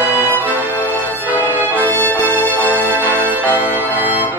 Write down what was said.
(no speech)